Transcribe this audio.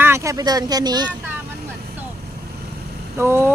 แค่ไปเดินแค่นี้ หน้าตามันเหมือนศพ ดู